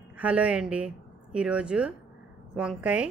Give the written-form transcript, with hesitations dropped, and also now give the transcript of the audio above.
Hello అండి, ఈరోజు వంకాయ.